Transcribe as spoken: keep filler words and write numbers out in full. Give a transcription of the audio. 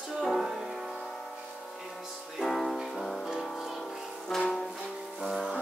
Away in his sleep.